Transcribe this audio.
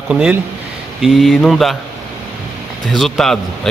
Nele e não dá resultado.